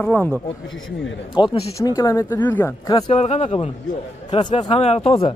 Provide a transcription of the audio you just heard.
Orlando. 63 ming yurgan. 63 ming kilometr yurgan. Kraskalari qanaqa buni? Yo'q. Kraskasi hamma yog'i toza.